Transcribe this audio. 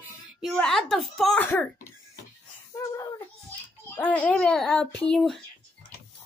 You were at the fart. Maybe I'll pee.